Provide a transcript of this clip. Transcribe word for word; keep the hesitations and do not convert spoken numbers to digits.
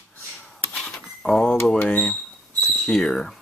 All the way to here.